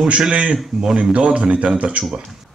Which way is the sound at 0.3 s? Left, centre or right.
Right.